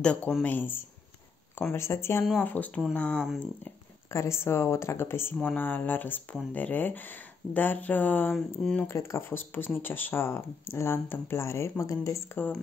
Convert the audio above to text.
Dă comenzi. Conversația nu a fost una care să o tragă pe Simona la răspundere, dar nu cred că a fost pus nici așa la întâmplare. Mă gândesc că